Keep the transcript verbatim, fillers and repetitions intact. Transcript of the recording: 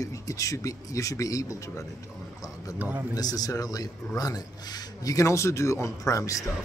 It should be you should be able to run it on the cloud, but not necessarily run it. You can also do on-prem stuff.